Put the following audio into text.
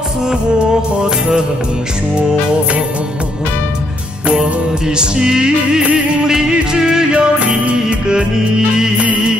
次我曾说，我的心里只有一个你。